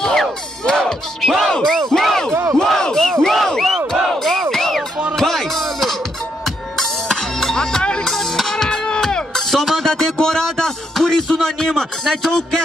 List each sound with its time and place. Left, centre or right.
0.0 s music: centre
1.6 s battle cry: centre
2.0 s a sound: centre
2.2 s battle cry: centre
4.5 s music: centre; by 8.1 s left
8.1 s music: centre
9.8 s a sound: centre